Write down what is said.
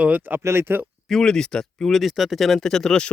आपल्याला इथं पिवळे दिसतात, पिवळे दिसतात. त्याच्यानंतर त्याच्यात रस.